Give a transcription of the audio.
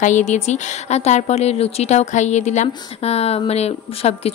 খাইয়ে দিয়েছি, আর তারপরে লুচিটাও খাইয়ে দিলাম, মানে সব কিছু।